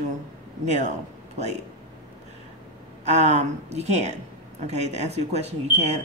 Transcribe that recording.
Nail plate? You can. Okay, to answer your question, you can.